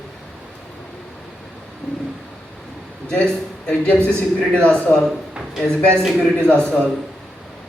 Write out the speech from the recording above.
जे HDFC securities असेल, SBI securities असेल.